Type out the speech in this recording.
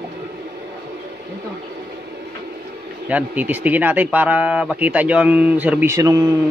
Yan, titistingin natin para makita nyo ang serbisyo ng